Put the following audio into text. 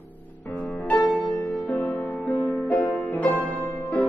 (no speech)